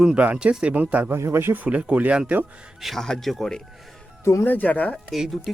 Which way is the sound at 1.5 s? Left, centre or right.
Right.